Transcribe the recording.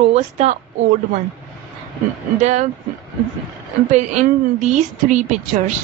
Cross the odd one. In these three pictures.